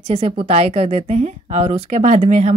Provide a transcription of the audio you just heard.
अच्छे से पुताई कर देते हैं और उसके बाद में हम।